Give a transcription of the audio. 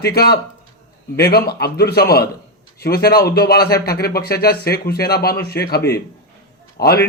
अतिका बेगम अब्दुल समद, शिवसेना उद्धव बाळासाहेब ठाकरे पक्षाच्या शेख हुसेना बानू शेख हबीब, ऑल.